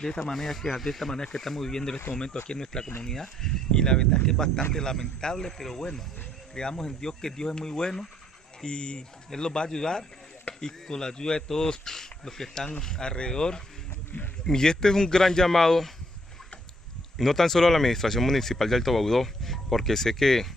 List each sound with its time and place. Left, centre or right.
0.0 s speech: centre
1.1 s speech: centre
17.2 s speech: centre